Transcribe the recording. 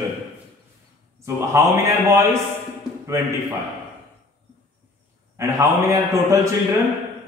So how many are boys? 25. And how many are total children?